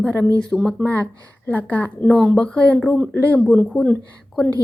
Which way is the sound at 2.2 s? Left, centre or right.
Centre.